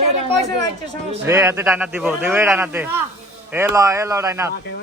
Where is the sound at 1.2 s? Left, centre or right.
Centre.